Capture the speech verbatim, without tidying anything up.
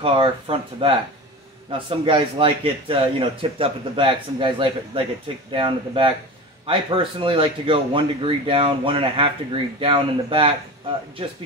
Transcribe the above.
Car front to back. Now some guys like it, uh, you know, tipped up at the back. Some guys like it, like it tipped down at the back. I personally like to go one degree down, one and a half degree down in the back, uh, just